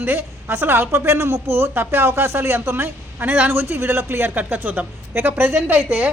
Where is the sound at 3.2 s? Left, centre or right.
Right.